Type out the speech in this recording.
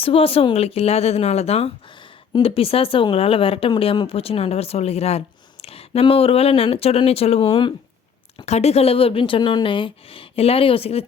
விசுவாசம் உங்களுக்கு இல்லாததுனால தான் இந்த பிசாசை உங்களால் விரட்ட முடியாமல் போச்சுன்னு ஆண்டவர் சொல்லுகிறார். நம்ம ஒருவேளை நினச்ச உடனே சொல்லுவோம், கடுகளவு அப்படின்னு சொன்னோடனே எல்லாரும் யோசிக்கிறது.